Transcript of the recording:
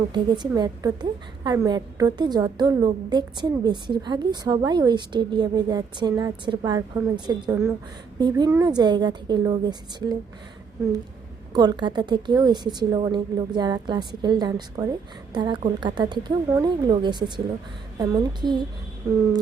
উঠে গেছি মেট্রোতে। আর মেট্রোতে যত লোক দেখছেন বেশিরভাগই সবাই ওই স্টেডিয়ামে যাচ্ছে নাচের পারফরমেন্সের জন্য। বিভিন্ন জায়গা থেকে লোক এসেছিলেন, কলকাতা থেকেও এসেছিলো অনেক লোক, যারা ক্লাসিক্যাল ডান্স করে তারা কলকাতা থেকেও অনেক লোক এসেছিলো। এমনকি।